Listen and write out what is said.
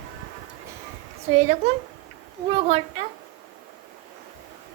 So এই দেখুন পুরো ঘরটা।